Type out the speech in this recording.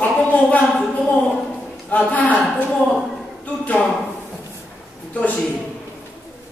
Puab muaj vaj ntxwv, puab muaj thab ham, puab muaj tub rog tuaj si.